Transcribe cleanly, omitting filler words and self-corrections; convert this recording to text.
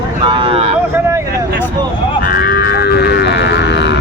সমস্যা নাই।